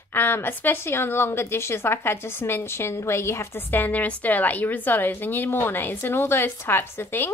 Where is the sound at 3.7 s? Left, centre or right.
Left.